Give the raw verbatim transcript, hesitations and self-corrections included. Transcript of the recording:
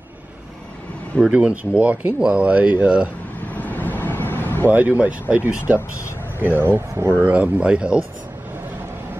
We're doing some walking while I, uh, well, I do my, I do steps, you know, for um, my health.